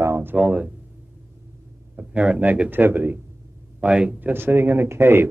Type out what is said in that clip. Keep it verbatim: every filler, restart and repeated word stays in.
Balance all the apparent negativity by just sitting in a cave.